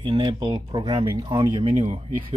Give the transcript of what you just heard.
Enable programming on your menu. If you